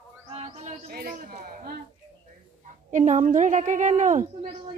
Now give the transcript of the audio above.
এ নাম ধরে ডাকে কেন?